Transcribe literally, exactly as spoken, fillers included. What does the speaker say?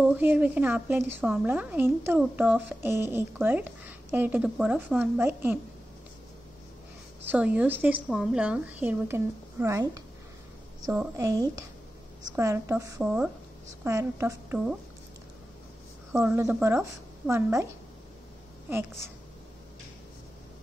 So here we can apply this formula, nth root of a equal a to the power of one by n. So use this formula, here we can write, so eight square root of four square root of two whole to the power of one by x.